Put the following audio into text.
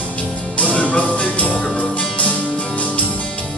Was a rusty water.